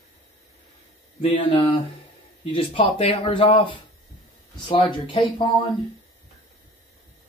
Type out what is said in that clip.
Then you just pop the antlers off, slide your cape on.